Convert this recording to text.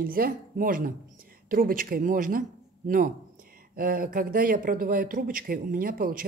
Нельзя? Можно. Трубочкой можно, но когда я продуваю трубочкой, у меня получается.